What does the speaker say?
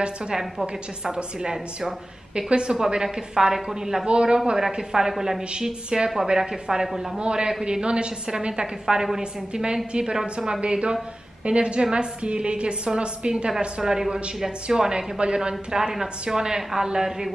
Diverso tempo che c'è stato silenzio e questo può avere a che fare con il lavoro, può avere a che fare con le amicizie, può avere a che fare con l'amore, quindi non necessariamente a che fare con i sentimenti, però insomma vedo energie maschili che sono spinte verso la riconciliazione, che vogliono entrare in azione al riguardo.